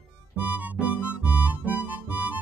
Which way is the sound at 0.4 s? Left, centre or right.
Right.